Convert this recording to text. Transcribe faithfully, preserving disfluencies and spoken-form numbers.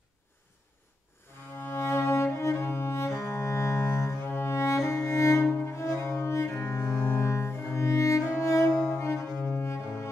(no speech)